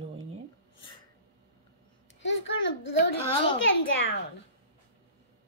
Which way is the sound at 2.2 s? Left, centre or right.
Left.